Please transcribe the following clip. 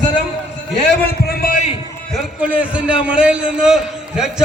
Able Parambayi ഹെർക്കുലീസിന്റെ മടയിൽ നിന്ന് രക്ഷ.